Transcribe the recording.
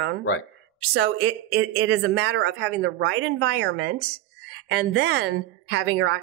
Right. So it is a matter of having the right environment and then having your